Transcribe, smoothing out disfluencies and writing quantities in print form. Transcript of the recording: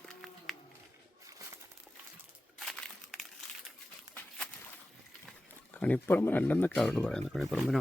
കണിപ്പറമ്പനല്ലെന്നൊക്കെ അവരോട് പറയുന്നത്. കണിപ്പറമ്പനോ.